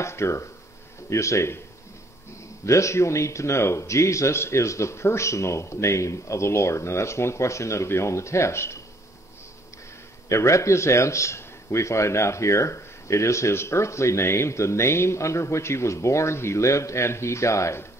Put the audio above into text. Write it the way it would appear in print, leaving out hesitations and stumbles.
After, you see. This you'll need to know. Jesus is the personal name of the Lord. Now that's one question that'll be on the test. It represents, we find out here, it is his earthly name, the name under which he was born, he lived, and he died.